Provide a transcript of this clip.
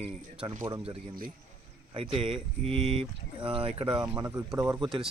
చనిపోవడం జరిగింది. అయితే ఇక్కడ మనకు ఇప్పటి వరకు తెలిసిన